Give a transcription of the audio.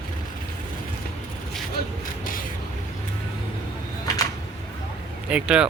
একটা।